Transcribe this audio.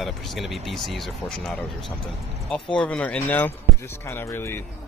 Which is going to be BCs or Fortunatos or something. All four of them are in now. We're just kind of really